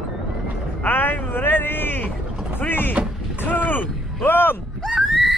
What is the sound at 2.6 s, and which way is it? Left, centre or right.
Speech, left.